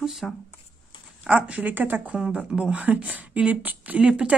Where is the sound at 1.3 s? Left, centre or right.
Right.